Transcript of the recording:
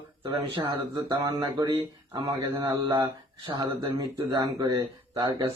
তবে আমি শাহাদাতের তামান্না করি, আমাকে যেন আল্লাহ শাহাদাতের মৃত্যু দান করে। তার কাছে।